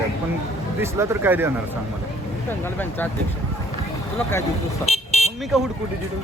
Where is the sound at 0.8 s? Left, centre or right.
Centre.